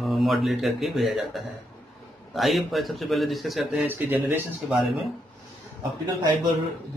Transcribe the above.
Modulate करके भेजा जाता है। तो आइए सबसे पहले डिस्कस करते हैं इसके जनरेशन के बारे में। Optical fibre.